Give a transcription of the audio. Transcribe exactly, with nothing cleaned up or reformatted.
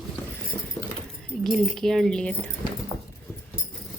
गिलकी आणली आहेत.